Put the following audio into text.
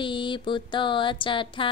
Putto ca.